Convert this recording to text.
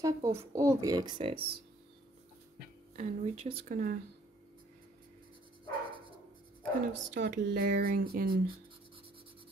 Tap off all the excess, and we're just gonna kind of start layering in.